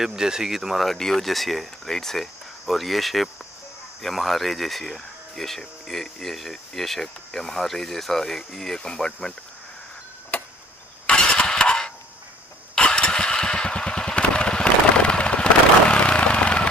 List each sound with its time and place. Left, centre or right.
0.0 s speech: centre
10.3 s tick-tock: left
11.1 s vehicle: centre